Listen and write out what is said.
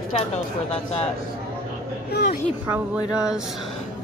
Ted knows where that's at. He probably does.